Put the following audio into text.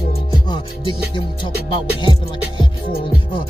Dig it, then we talk about what happened like an app for 'em.